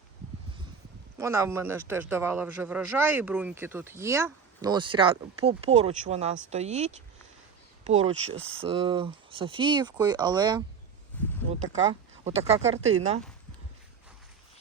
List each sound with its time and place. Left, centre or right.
1.2 s speech: centre
12.2 s speech: centre